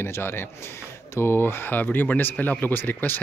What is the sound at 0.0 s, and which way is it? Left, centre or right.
A man's voice, left.